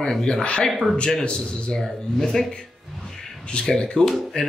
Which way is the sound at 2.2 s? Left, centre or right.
Centre.